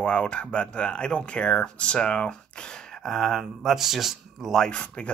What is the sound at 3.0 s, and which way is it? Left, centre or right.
Speech, centre.